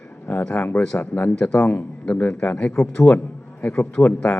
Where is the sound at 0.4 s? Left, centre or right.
Left.